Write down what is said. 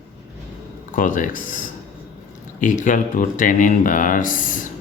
Cos x equal to tan inverse.